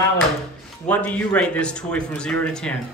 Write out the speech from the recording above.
Milo, what do you rate this toy from 0 to 10?